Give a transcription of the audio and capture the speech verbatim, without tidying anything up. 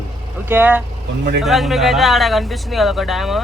Okay. Ponmudi. మీకైతే ఆడ కనిపిస్తుంది కదా ఒక డ్యామ్.